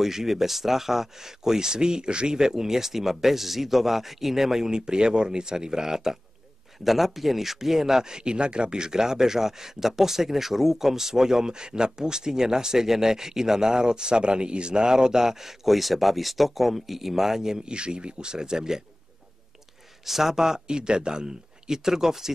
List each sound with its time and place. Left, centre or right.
0.0 s speech: centre
4.6 s speech: right
6.8 s speech: centre
17.6 s speech: right
20.1 s speech: centre
20.6 s speech: right